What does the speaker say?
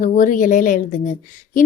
ஒரு இலையில எழுதுங்க.